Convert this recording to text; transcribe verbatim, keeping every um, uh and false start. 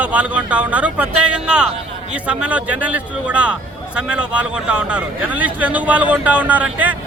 పాల్గొంటా ఉన్నారు. ప్రత్యేకంగా ఈ సమ్మెలో జర్నలిస్టులు కూడా సమ్మెలో పాల్గొంటా ఉన్నారు. జర్నలిస్టులు ఎందుకు పాల్గొంటా ఉన్నారంటే.